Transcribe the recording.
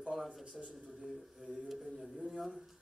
Poland's accession to the European Union.